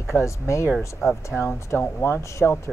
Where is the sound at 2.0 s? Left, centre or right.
Left.